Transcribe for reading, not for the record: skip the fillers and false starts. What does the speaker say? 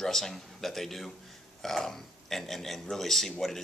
Dressing that they do, and really see what it is.